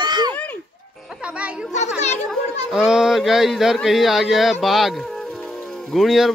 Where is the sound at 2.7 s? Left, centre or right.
Centre.